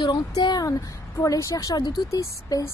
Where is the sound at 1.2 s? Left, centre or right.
Left.